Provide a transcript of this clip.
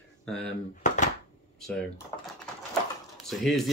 So here's the